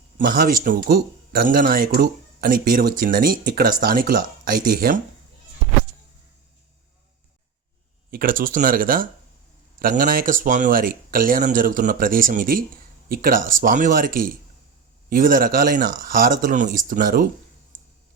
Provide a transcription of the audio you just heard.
మహావిష్ణువుకు రంగనాయకుడు అని పేరు వచ్చిందని ఇక్కడ స్థానికుల ఐతిహ్యం. ఇక్కడ చూస్తున్నారు కదా, రంగనాయక స్వామివారి కళ్యాణం జరుగుతున్న ప్రదేశం ఇది. ఇక్కడ స్వామివారికి వివిధ రకాలైన హారతులను ఇస్తున్నారు.